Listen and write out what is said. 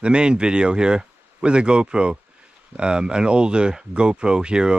The main video here with a GoPro, an older GoPro Hero.